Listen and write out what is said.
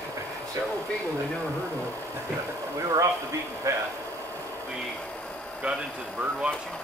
Several people they never heard of it. We were off the beaten path. We got into the bird watching.